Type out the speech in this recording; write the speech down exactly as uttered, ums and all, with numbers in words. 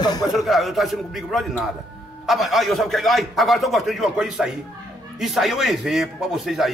Tava conversando com ela, eu tava sendo comigo de nada. Ah, eu sabe o que? Ai, agora eu tô gostando de uma coisa, isso aí. Isso aí é um exemplo pra vocês aí.